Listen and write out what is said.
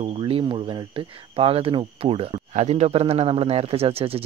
ഉള്ളിയും മുഴുവനിട്ട് പാകത്തിന് ഉപ്പ് ഇടുക. അതിന്റെ ഒപ്പം തന്നെ നമ്മൾ നേരത്തെ ചതച്ച് വെച്ച